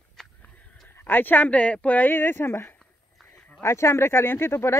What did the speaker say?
Hay chambre por ahí, dicen, va. Hay chambre calientito por ahí.